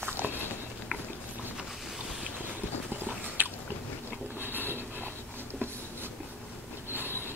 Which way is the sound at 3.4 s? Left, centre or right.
Right.